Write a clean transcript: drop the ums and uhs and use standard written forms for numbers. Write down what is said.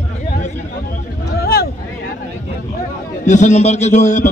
तीसरे नंबर के जो है।